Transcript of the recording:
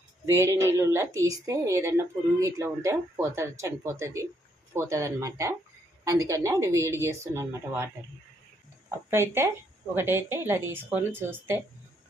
వేడి నీళ్ళల్లో తీస్తే ఏదన్నా పురుగు ఇట్లా ఉంటే పోతుంది, చనిపోతుంది, పోతుంది అనమాట. అందుకని అది వేడి చేస్తున్నాను అనమాట వాటర్. అప్పుడైతే ఒకటైతే ఇలా తీసుకొని చూస్తే.